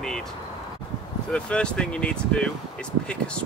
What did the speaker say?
Need. So the first thing you need to do is pick a